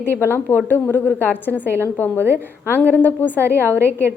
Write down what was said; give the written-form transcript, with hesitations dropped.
தீபெல்லாம் போட்டு முருகருக்கு அர்ச்சனை செய்யலான்னு போகும்போது அங்கிருந்த பூசாரி அவரே கேட்டு.